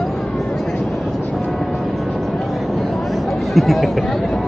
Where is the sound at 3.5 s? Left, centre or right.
Centre.